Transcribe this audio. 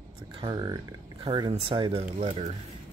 It's a card inside a letter.